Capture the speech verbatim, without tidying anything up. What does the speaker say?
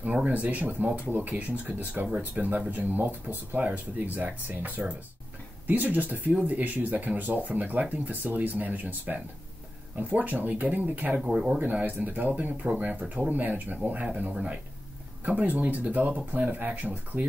An organization with multiple locations could discover it's been leveraging multiple suppliers for the exact same service. These are just a few of the issues that can result from neglecting facilities management spend. Unfortunately, getting the category organized and developing a program for total management won't happen overnight. Companies will need to develop a plan of action with clear